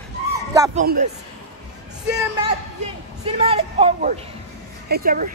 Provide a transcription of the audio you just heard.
Gotta film this. Cinematic artwork. Hey, Trevor.